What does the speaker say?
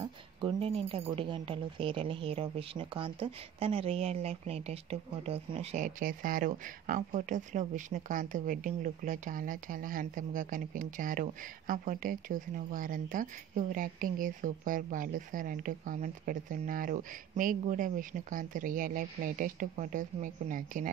గుండె నిండా గుడి గంటలు సీరియల్ హీరో విష్ణుకాంత్ తన real life latest ఫొటోస్ను share చేశారు. ఆ ఫొటోస్లో విష్ణుకాంత్ వెడ్డింగ్ లుక్లో చాలా చాలా హ్యాండ్సమ్గా కనిపించారు. ఆ ఫొటోస్ చూసిన వారంతా "Your acting is super, Balu sir" అంటూ కామెంట్స్ పెడుతున్నారు. మీకు కూడా Vishnukant real life latest photos మీకు నచ్చిన.